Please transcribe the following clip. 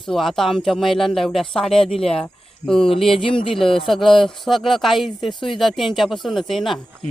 आता आमच्या महिलांना एवढ्या साड्या दिल्या, लेझिम दिलं, सगळं सगळं काही ते सुविधा त्यांच्यापासूनच आहे ना.